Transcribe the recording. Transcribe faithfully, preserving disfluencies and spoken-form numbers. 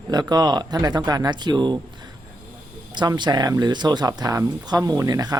แล้วก็ท่านใดต้องการนัดคิว ซ่อมแซมหรือโทรสอบถามข้อมูลเนี่ยนะครับ